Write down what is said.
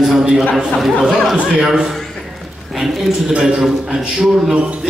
On the other side, he goes up the stairs and into the bedroom, and sure enough,